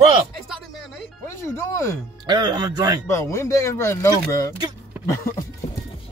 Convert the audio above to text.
Bro. Hey, stop that man, Nate. What is you doing? I'm a drink. Bro, Windex, bro, no, bro.